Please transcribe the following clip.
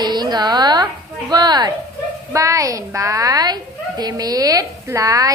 A word. By and by they met.